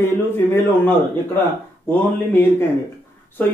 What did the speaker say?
Male female ఉన్నారు, ఇక్కడ only male candidate. So.